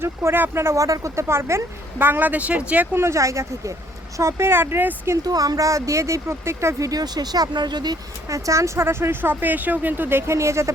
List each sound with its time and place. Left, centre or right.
0.0 s speech: right; by 2.8 s centre
2.9 s speech: right
5.1 s speech: right
8.3 s speech: right